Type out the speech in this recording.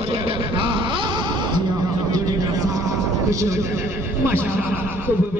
जी हाँ, जुनेजा साहब खुश हो जाए माशाअल्लाह।